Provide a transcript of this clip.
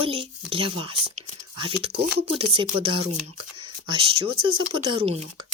Для вас. А від кого буде цей подарунок? А що це за подарунок?